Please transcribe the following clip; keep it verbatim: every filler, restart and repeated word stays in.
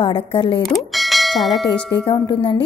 వాడక్కర్లేదు, చాలా టేస్టీగా ఉంటుందండి.